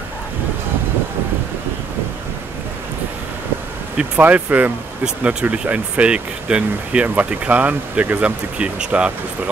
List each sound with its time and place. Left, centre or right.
4.2 s speech: right